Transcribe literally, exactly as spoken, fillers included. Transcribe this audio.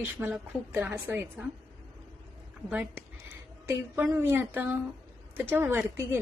मला खूप त्रास व्हायचा, बट ते पण मी आता त्याच्या वरती गेले.